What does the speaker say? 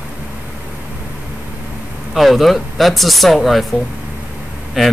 Oh, that's assault rifle. And